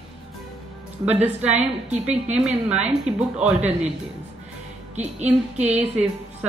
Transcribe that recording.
But this time, keeping him in mind, he booked alternate days. Ki in case if